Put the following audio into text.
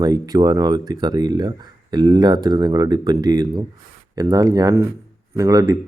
നയിക്കുവാനോ ആ വ്യക്തിക്കറിയില്ല. എല്ലാത്തിനും നിങ്ങളെ ഡിപ്പെൻഡ് ചെയ്യുന്നു. എന്നാൽ ഞാൻ നിങ്ങളെ.